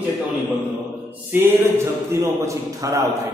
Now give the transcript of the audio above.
ચેતવણી પત્ર, શેર જપ્તીનો પછી ઠરાવ થાય.